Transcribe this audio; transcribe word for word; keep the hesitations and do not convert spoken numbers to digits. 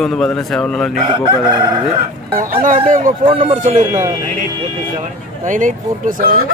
வந்து பார்த்தீங்கன்னா சேவல் நல்லா நீட்டு போக்காதான் இருக்குது. அண்ணா அப்படியே உங்கள் phone number சொல்லிருண்ணா. Nine eight four two seven nine eight four two seven.